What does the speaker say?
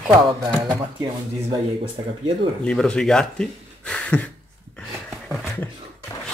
Qua vabbè, la mattina quando ti svegli hai questa capigliatura. Libro sui gatti.